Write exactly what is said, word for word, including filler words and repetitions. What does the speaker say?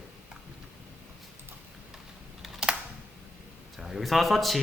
자, 여기서 search.